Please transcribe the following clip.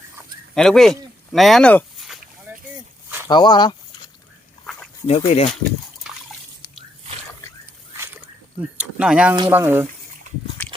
ไหนลูกพี่ไหนอันเออ เขาว่านะ เดี๋ยวพี่เดี๋ยว หน้าย่างนี่บ้างเออ